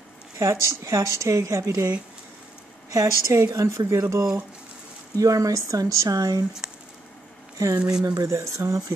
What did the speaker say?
Hashtag happy day. Hashtag unforgettable. You are my sunshine. And remember this. I don't know if you